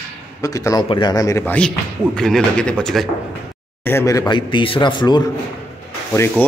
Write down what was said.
कितना ऊपर जाना है मेरे भाई, वो गिरने लगे थे, बच गए। है मेरे भाई तीसरा फ्लोर और एक और।